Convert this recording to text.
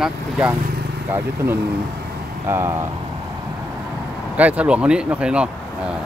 ໜັກທຸກຢ່າງ ກະຢູ່ຖະໜົນໃກ້ທາດຫຼວງເຮົານີ້ເນາະ ເນາະ.